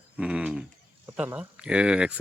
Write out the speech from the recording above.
వస్తుందా?